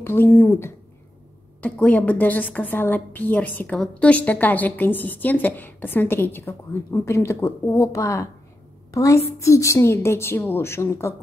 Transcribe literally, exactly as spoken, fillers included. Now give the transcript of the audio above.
Нюд. Такой, я бы даже сказала, персиковый. Точно такая же консистенция. Посмотрите, какой он. Он прям такой, опа, пластичный, до чего ж он какой.